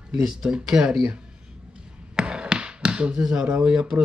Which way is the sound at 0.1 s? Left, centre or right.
Centre.